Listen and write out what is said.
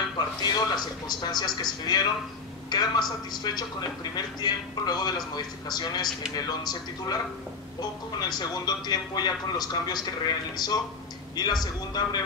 El partido, las circunstancias que se dieron, ¿queda más satisfecho con el primer tiempo luego de las modificaciones en el once titular o con el segundo tiempo ya con los cambios que realizó? Y la segunda breve.